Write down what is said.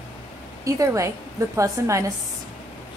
Either way, the plus and minus.